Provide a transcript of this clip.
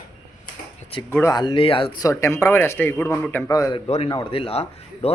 ಚಿಕ್ಕ ಗೂಡು ಅಲ್ಲಿ ಅದು. ಸೊ ಟೆಂಪ್ರವರಿ ಅಷ್ಟೇ. ಈ ಗೂಡು ಬಂದ್ಬಿಟ್ಟು ಟೆಂಪ್ರವರಿ, ಡೋರ್ ಇನ್ನೂ ಹೊಡೆದಿಲ್ಲ. ಡೋರ್.